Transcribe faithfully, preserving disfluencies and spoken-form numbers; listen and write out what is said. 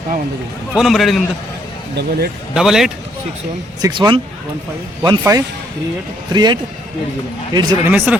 ಹಾಂ, ಒಂದು. Phone number ಹೇಳಿ ನಿಮ್ಮದು. Double eight. Double eight. Six one. Six one. One five. One five. Three eight. Three eight. Eight zero. Eight zero. ನಿಮ್ಮ ಹೆಸರು?